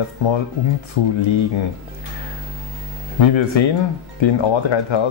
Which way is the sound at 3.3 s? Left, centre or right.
Left.